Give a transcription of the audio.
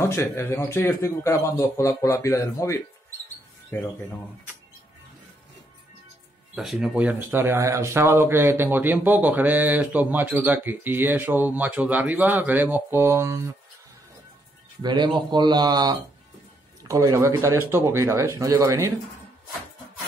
Noche, es de noche y estoy grabando con la pila del móvil. Pero que no. Así no podían estar. Al sábado que tengo tiempo, cogeré estos machos de aquí y esos machos de arriba. Veremos con la. Mira, voy a quitar esto porque, mira, a ver, si no llego a venir.